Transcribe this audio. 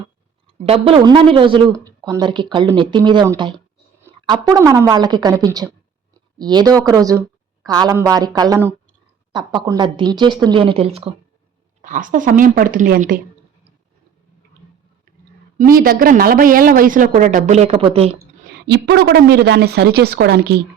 డబ్బులు ఉన్నన్ని రోజులు కొందరికి కళ్ళు నెత్తి మీదే ఉంటాయి. అప్పుడు మనం వాళ్ళకి కనిపించం. ఏదో ఒకరోజు కాలం వారి కళ్ళను తప్పకుండా దించేస్తుంది అని తెలుసుకో. కాస్త సమయం పడుతుంది అంతే. మీ దగ్గర 40 ఏళ్ల వయసులో కూడా డబ్బు లేకపోతే ఇప్పుడు కూడా మీరు దాన్ని సరిచేసుకోవడానికి.